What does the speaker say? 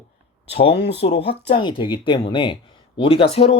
정수로 확장이 되기 때문에 우리가 새로운